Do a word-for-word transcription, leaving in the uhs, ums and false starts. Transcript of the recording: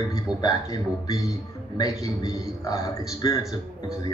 People back in will be making the uh, experience of to the